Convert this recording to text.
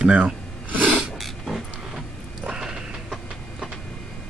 Now.